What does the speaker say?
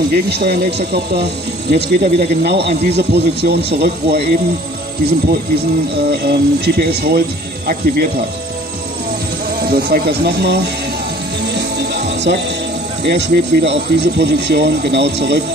Gegensteuern, der Hexakopter. Und jetzt geht er wieder genau an diese Position zurück, wo er eben diesen GPS-Hold aktiviert hat. Also er zeigt das nochmal. Zack, er schwebt wieder auf diese Position genau zurück.